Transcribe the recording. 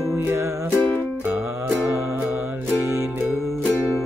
Hallelujah.